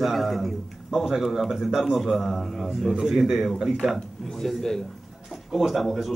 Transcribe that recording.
Vamos a presentarnos a nuestro siguiente vocalista. Moisés Vega. ¿Cómo estamos, Jesús?